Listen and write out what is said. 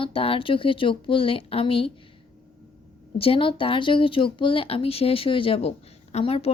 তার চোখে চোখ পড়লে আমি শেষ হয়ে যাব। আমার।